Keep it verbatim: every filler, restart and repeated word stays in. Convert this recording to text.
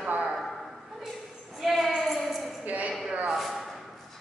Bar. Yay! Good girl.